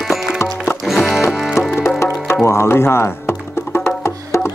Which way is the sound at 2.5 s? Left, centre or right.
Left.